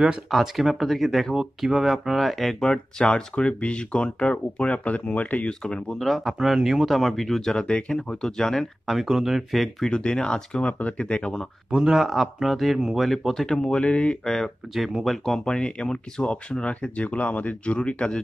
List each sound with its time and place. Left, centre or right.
0.3 s speech: centre; by 5.5 s left
5.5 s speech: centre
5.9 s speech: centre
8.8 s speech: centre
9.8 s speech: centre
10.7 s speech: left
11.7 s speech: centre
13.5 s speech: centre
14.2 s speech: centre
14.7 s speech: centre
15.2 s speech: centre